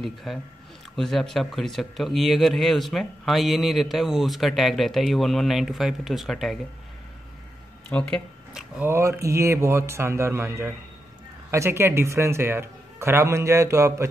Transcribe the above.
लिखा है, उस हिसाब से आप खरीद सकते हो। ये अगर है उसमें, हाँ ये नहीं रहता है, वो उसका टैग रहता है। ये 11925 है तो उसका टैग है। ओके, और ये बहुत शानदार मांझा है। अच्छा क्या डिफरेंस है यार, ख़राब मांझा है तो आप।